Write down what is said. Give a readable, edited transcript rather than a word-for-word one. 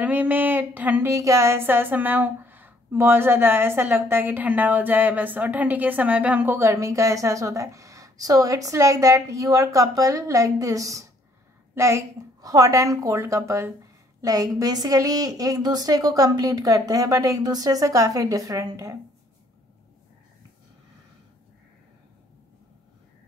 गर्मी में ठंडी का एहसास हमें बहुत ज़्यादा ऐसा लगता है कि ठंडा हो जाए बस, और ठंडी के समय पे हमको गर्मी का एहसास होता है। So it's like that you are couple like this, like hot and cold couple, like basically एक दूसरे को कंप्लीट करते हैं बट एक दूसरे से काफ़ी डिफरेंट है।